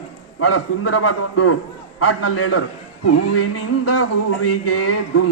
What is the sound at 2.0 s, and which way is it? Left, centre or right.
Speech, left.